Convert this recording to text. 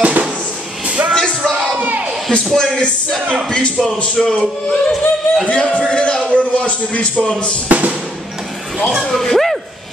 This Rob is playing his second Beach Bums show. If you haven't figured it out, we're the Washington Beach Bums. Also,